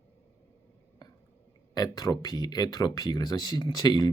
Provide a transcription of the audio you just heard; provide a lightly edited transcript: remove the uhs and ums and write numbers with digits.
Atrophy, atrophy. 그래서 신체.